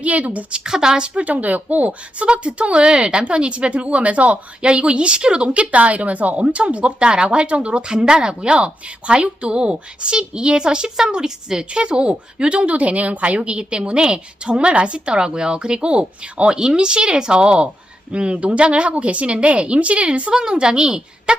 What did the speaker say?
들기에도 묵직하다 싶을 정도였고 수박 두 통을 남편이 집에 들고 가면서 야 이거 20kg 넘겠다 이러면서 엄청 무겁다라고 할 정도로 단단하고요. 과육도 12에서 13브릭스 최소 요 정도 되는 과육이기 때문에 정말 맛있더라고요. 그리고 임실에서 농장을 하고 계시는데 임실에는 수박 농장이 딱